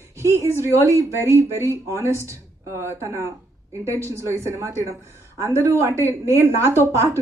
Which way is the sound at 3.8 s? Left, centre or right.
Right.